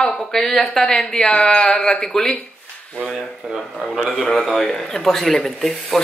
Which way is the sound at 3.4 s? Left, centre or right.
Centre.